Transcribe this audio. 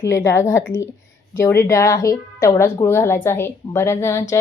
डाळ घातली, जेवढी डाळ आहे तेवढाच गूळ घालायचा आहे. बऱ्याच जणांच्या.